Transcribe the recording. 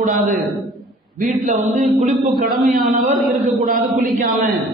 கூடாது. வீட்டில் வந்து குளிப்பு கடமையானவர் இருக்கக்கூடாது குளிக்காம.